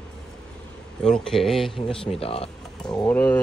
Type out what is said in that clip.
이렇게 생겼습니다. 이거를.